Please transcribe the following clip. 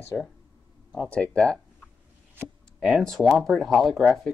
I'll take that. And Swampert holographic